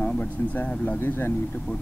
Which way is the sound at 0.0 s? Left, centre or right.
Left.